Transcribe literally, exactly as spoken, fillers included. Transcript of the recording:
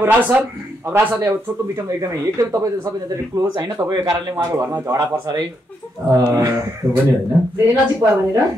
राज sir, अब राज सरले अब छोटो मिठोमा एकदमै एकदमै तपाईँ सबैजना धेरै क्लोज होइन, तपाईँको कारणले उहाँको घरमा झगडा पर्छ अरे। त्यो पनि होइन, धेरै नजिक भयो भनेर।